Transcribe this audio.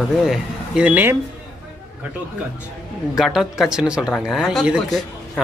இது நேம் கடோத்கச்னு சொல்கிறாங்க. இதுக்கு.